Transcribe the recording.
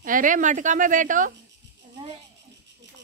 अरे मटका में बैठो।